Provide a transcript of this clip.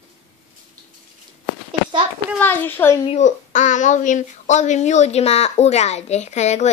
I šta prolaziš ovim ljudima urade kada.